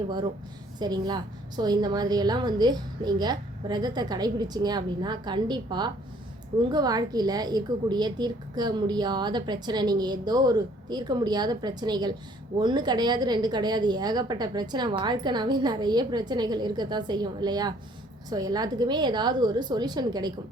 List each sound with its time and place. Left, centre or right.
0.8 s a woman's voice: centre